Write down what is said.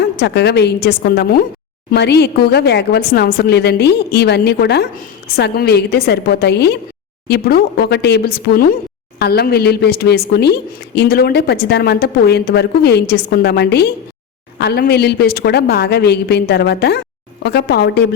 చక్కగా వేయించేసుకుందాము. మరీ ఎక్కువగా వేగవలసిన అవసరం లేదండి. ఇవన్నీ కూడా సగం వేగితే సరిపోతాయి. ఇప్పుడు 1 టేబుల్ స్పూను అల్లం వెల్లుల్లి పేస్ట్ వేసుకుని ఇందులో ఉండే పచ్చిదనం అంతా పోయేంత వరకు వేయించేసుకుందామండి. అల్లం వెల్లుల్లి పేస్ట్ కూడా బాగా వేగిపోయిన తర్వాత ఒక పావు టేబుల్